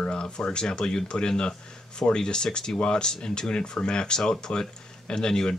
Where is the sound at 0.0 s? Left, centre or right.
Left.